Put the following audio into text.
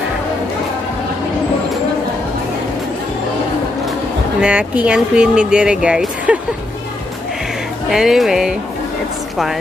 Na king and queen mi dire, guys. Anyway, it's fun.